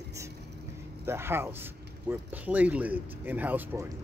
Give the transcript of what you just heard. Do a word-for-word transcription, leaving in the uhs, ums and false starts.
The house where Play lived in House Party.